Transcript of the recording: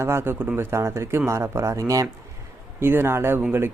நவாக்க குடும்பஸ்தானத்திற்கு மாற போகிறாருங்க. இதனால் உங்களுக்கு